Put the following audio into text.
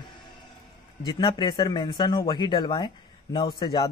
जितना pressure mention हो वही डलवाएं, ना उससे ज़्यादा।